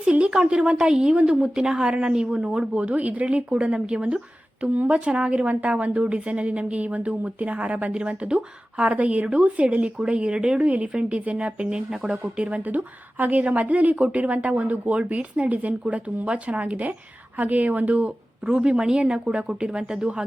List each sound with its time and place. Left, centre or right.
0.1 s speech: right
4.6 s speech: right
4.9 s speech: right
12.6 s speech: right
17.3 s a woman's voice: right
18.5 s speech: right